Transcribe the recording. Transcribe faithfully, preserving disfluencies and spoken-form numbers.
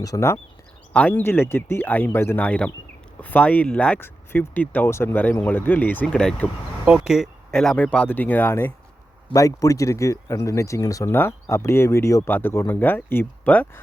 சொன்னால் அஞ்சு லட்சத்தி ஐம்பதினாயிரம், five lakhs fifty thousand வரை உங்களுக்கு லீசிங் கிடைக்கும். ஓகே, எல்லாமே பார்த்துட்டீங்க தானே? பைக் பிடிச்சிருக்கு நினச்சிங்கன்னு சொன்னால் அப்படியே வீடியோ பார்த்துக்கொண்டுங்க. இப்போ.